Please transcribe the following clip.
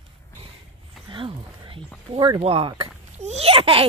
Oh, a boardwalk. Yay!